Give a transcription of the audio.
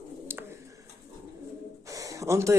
Anti.